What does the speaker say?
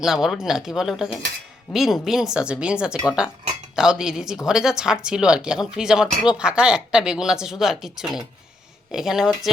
না বরবটি না, কী বলে ওটাকে, বিনস আছে কটা, তাও দিয়ে দিয়েছি। ঘরে যা ছাড় ছিল আর কি। এখন ফ্রিজ আমার পুরো ফাঁকা, একটা বেগুন আছে শুধু, আর কিচ্ছু নেই। এখানে হচ্ছে।